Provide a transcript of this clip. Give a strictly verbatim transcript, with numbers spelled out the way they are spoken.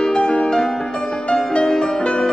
(no speech)